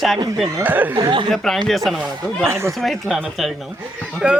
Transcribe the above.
Shocking pen prank చేస్తాను మనకు, దానికోసమే ఇట్లా అనొచ్చు అడిగినాం.